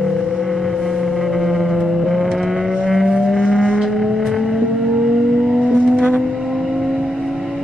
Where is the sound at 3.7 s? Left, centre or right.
Centre.